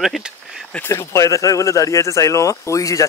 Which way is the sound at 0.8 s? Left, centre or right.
Left.